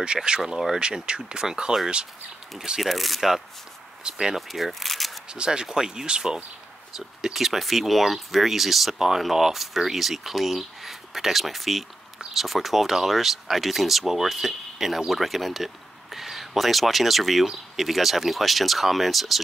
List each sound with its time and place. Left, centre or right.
0.0 s speech: right
2.8 s speech: centre
4.0 s speech: centre
4.4 s speech: centre
5.3 s speech: right; by 19.4 s centre